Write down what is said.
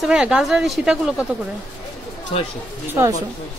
ভাইয়া গাজরার এই সীতাগুলো কত করে? 600। 600।